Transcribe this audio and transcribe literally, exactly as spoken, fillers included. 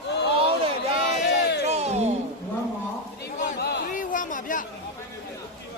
ကောင်းတယ်ဗျာကျော် One ပါ သုံး တစ်ပါဗျ။